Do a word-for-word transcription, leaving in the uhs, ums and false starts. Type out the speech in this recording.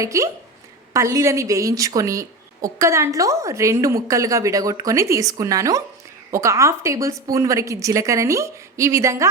పల్లీలని వేయించుకొని ఒక్క దాంట్లో రెండు ముక్కలుగా విడగొట్టుకొని తీసుకున్నాను. ఒక half table spoon వరకు జీలకర్రని ఈ విధంగా.